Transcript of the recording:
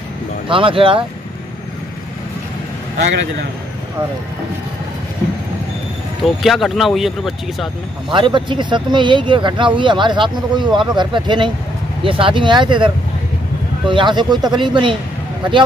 थाना खेड़ा है, आगरा जिला। और तो क्या घटना हुई है अपने बच्ची के साथ में? हमारे बच्ची के साथ में यही घटना हुई है। हमारे साथ में तो कोई वहाँ पे घर पे थे नहीं, ये शादी में आए थे इधर, तो यहाँ से कोई तकलीफ नहीं। फतिया।